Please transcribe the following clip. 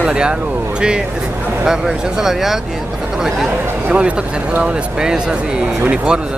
Salarial o... Sí, la revisión salarial y el contrato colectivo. Hemos visto que se les ha dado despensas y uniformes.